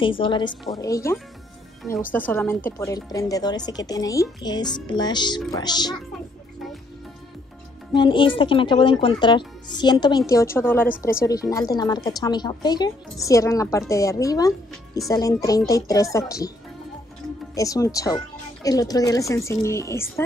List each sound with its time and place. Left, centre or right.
0.0 s a woman's voice: centre
8.0 s a woman's voice: centre
17.6 s a woman's voice: centre